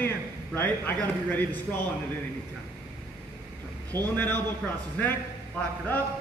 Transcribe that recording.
Right? I got to be ready to sprawl on it at any time. So I'm pulling that elbow across his neck, lock it up.